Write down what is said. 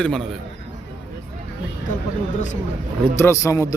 ఇది మనది రుద్రసముద్రం.